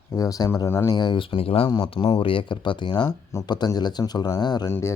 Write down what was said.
விவசாயம் பண்ணுறதுனால நீங்கள் யூஸ் பண்ணிக்கலாம். மொத்தமாக ஒரு ஏக்கர் பார்த்தீங்கன்னா 35 லட்சம் சொல்கிறாங்க. 2.